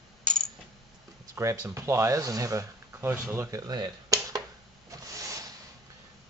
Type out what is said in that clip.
Let's grab some pliers and have a closer look at that.